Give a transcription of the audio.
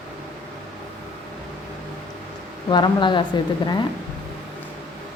வரமிளகா சேர்த்துக்கிறேன்.